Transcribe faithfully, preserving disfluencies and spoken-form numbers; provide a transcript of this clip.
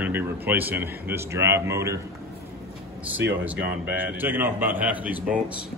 Gonna be replacing this drive motor. The seal has gone bad. Taking off about half of these bolts.